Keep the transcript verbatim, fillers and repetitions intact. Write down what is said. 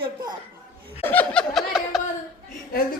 చెప్తా. ఎందుకు?